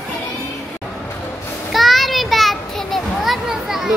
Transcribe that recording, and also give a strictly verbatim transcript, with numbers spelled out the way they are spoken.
Car में बैठने बहुत मजा आया।